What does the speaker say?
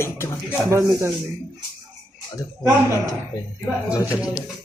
बंद कर दे।